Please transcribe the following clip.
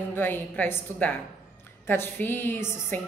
Indo aí para estudar? Tá difícil, sem